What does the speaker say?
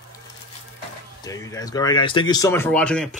There you guys go. All right, guys. Thank you so much for watching.